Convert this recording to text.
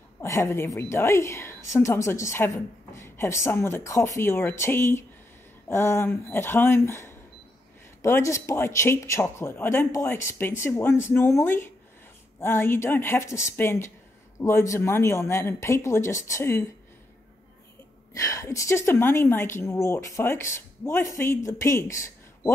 I have it every day. Sometimes I just have some with a coffee or a tea at home. But I just buy cheap chocolate. I don't buy expensive ones normally. You don't have to spend loads of money on that, and people are just too... It's just a money-making rort, folks. Why feed the pigs?